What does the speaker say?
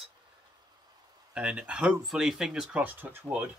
And hopefully, fingers crossed, touch wood,